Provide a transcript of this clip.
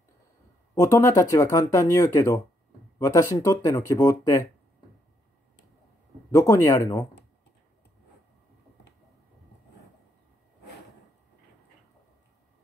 大人たちは簡単に言うけど、私にとっての希望って、どこにあるの？